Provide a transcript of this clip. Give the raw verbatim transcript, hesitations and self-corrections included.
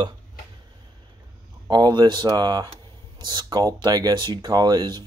All this uh, sculpt, I guess you'd call it, is